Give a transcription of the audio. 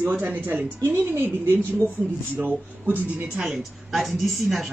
Kuti ane talent. Inini maybe ndendichingofungidzirawo kuti ndine talent, but ndisina.